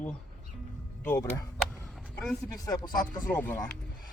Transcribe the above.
Добре. В принципі, все, посадка зроблена.